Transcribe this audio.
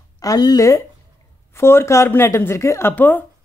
அல்லு 4 carbon atoms இருக்குது. அப்போது